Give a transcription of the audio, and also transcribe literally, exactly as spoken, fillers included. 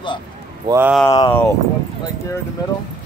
Left. Wow. Right there in the middle.